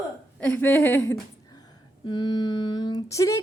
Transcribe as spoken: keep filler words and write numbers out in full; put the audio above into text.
Evet. Hmm, çilek.